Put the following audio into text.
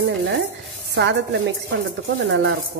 இல்லை, சாதத்தில் மிக்ஸ் பண்ணுறதுக்கும் அது நல்லாயிருக்கும்.